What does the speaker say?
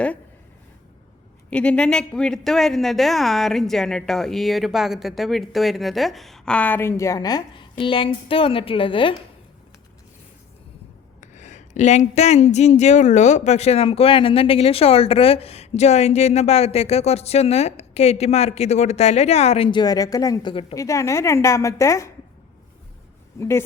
ഇതിന്റെ neck width വരുന്നത് 6 ഇഞ്ചാണ് കേട്ടോ. ഈ ഒരു ഭാഗത്തത്തെ വിഡ്ത്ത് വരുന്നത് 6 ഇഞ്ചാണ്. ലെങ്ത്ത് വന്നിട്ടുള്ളത് ലെങ്ത്ത് 5 ഇഞ്ചേ ഉള്ളൂ. പക്ഷെ നമുക്ക് വേണമെന്നുണ്ടെങ്കിൽ ഷോൾഡർ ജോയിൻ ചെയ്യുന്ന ഭാഗത്തേക്ക് കുറച്ചൊന്ന് കയറ്റി മാർക്ക് ചെയ്ത് കൊടുത്താൽ ഒരു 6 ഇഞ്ച് വരെയൊക്കെ ലെങ്ത്ത് കിട്ടും. ഇതാണ് രണ്ടാമത്തെ.